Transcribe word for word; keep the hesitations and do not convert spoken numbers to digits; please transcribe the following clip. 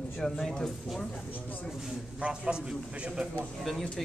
Yeah, knight f four. Possibly bishop f one. Then you take.